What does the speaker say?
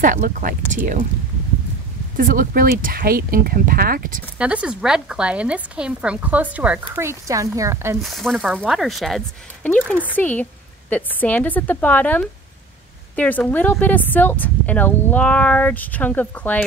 That look like to you? Does it look really tight and compact? Now this is red clay, and this came from close to our creek down here in one of our watersheds. And you can see that sand is at the bottom. There's a little bit of silt and a large chunk of clay.